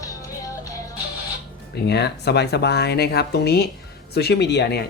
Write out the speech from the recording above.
เป็นไงฮะสบายๆนะครับ ตรงนี้โซเชียลมีเดียเนี่ย